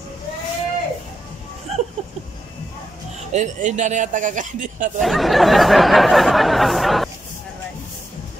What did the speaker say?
Ina niya taga kaya. Aray.